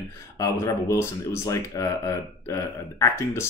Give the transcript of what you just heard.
With Rebel Wilson, it was like an acting